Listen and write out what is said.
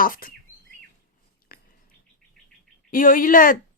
Haft. I o ile